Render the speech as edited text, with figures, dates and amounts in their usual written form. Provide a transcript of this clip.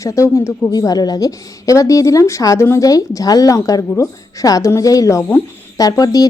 সাথেও কিন্তু খুবই ভালো লাগে। এবার দিয়ে দিলাম স্বাদ অনুযায়ী ঝাল লঙ্কার গুঁড়ো, স্বাদ অনুযায়ী লবণ। তারপর দিয়ে